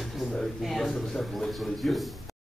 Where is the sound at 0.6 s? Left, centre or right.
Centre.